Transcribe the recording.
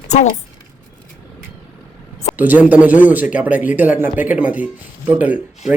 26. તો જેમ તમે જોયું છે કે આપણે એક લિટલ હાર્ટના પેકેટમાંથી ટોટલ.